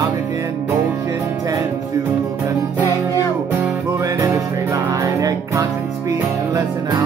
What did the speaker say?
Object in motion tends to continue moving in a straight line at constant speed unless an